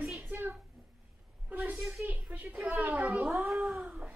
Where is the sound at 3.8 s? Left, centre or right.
Centre.